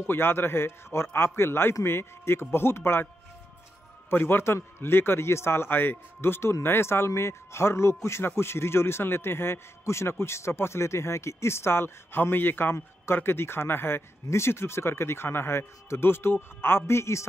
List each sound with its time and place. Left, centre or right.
0.0 s a man's voice: left
4.1 s a man's voice: left